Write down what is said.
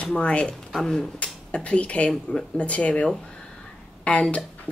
My applique material, and